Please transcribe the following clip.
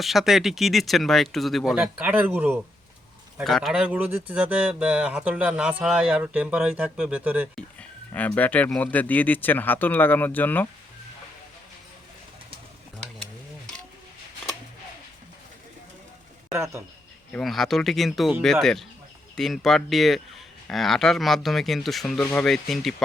সাথে এটি কি দিচ্ছেন ভাই একটু যদি বলেন? এটা কাঠের গুঁড়ো। এটা কাঠের গুঁড়ো দিচ্ছে যাতে হাতলটা না ছাড়াই আরো টেম্পার হয়ে থাকবে ভেতরে। ব্যাটের মধ্যে দিয়ে দিচ্ছেন হাতল লাগানোর জন্য। হাতল এবং হাতলটি কিন্তু বেতের তিন পার্ট দিয়ে আটার মাধ্যমে কিন্তু সুন্দরভাবে এই তিনটি।